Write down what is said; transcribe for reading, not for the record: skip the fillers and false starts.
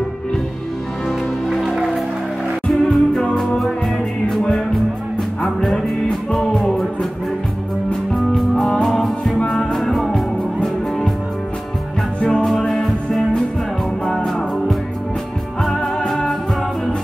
To go anywhere, I'm ready for to play. On to my own parade. Got your dancing spell my way. I promise.